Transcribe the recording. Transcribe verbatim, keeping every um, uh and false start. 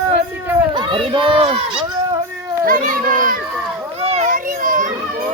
Hari bol. Hari bol.